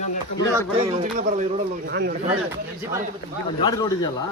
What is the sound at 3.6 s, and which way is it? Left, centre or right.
Speech, centre.